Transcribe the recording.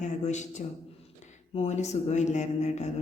ആഘോഷിച്ചോ? മോന് സുഖമില്ലായിരുന്നു കേട്ടോ.